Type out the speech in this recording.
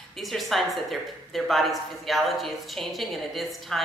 These are signs that their body's physiology is changing and it is time.